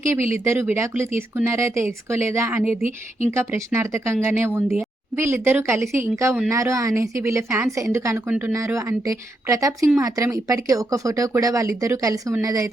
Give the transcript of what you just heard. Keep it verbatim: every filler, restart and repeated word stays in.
వీళ్ళిద్దరూ విడాకులు తీసుకున్నారా తీసుకోలేదా అనేది ఇంకా ప్రశ్నార్థకంగానే ఉంది. వీళ్ళిద్దరూ కలిసి ఇంకా ఉన్నారు అనేసి వీళ్ళ ఫ్యాన్స్ ఎందుకు అనుకుంటున్నారు అంటే, ప్రతాప్ సింగ్ మాత్రం ఇప్పటికీ ఒక్క ఫోటో కూడా వాళ్ళిద్దరూ కలిసి ఉన్నదైతే.